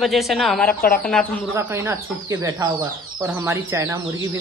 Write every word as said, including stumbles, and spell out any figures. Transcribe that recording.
वजह से ना हमारा कड़कनाथ मुर्गा कहीं ना छुप के बैठा होगा और हमारी चाइना मुर्गी भी।